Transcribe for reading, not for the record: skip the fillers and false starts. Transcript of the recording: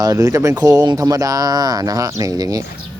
หรือจะเป็นโครงธรรมดานะฮะนี่อย่างนี้